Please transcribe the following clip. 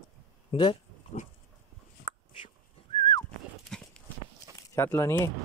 जर शातलो न्ही.